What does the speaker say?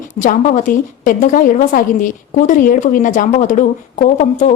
జాంబవతి పెద్దగా ఏడవసాగింది. కూతురి ఏడుపు విన్న జాంబవంతుడు కోపంతో.